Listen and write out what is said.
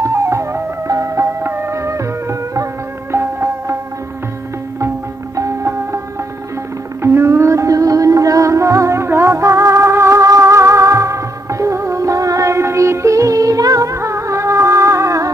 নতুন ৰঙৰ প্ৰকাশ তোমাৰ প্ৰীতিৰ আভা।